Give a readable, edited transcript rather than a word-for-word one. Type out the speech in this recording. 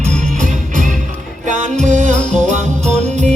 การเมืองก็หวังคนดี